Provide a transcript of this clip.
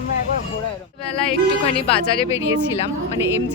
বেলা একটুখানি বাজারে বেরিয়েছিলাম, মানে এমজি।